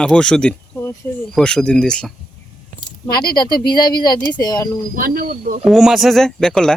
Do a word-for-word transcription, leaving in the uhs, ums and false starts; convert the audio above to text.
পরশু দিন, পরশু দিন দিছিলাম। মাটিটা তো ভিজা ভিজা দিছে। উম আছে যে বেকলটা।